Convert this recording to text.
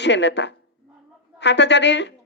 নেতা। হাটহাজারীর।